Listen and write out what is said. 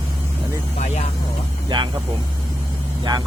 อันนี้ ป่ายางเหรอ ยางครับผม ยาง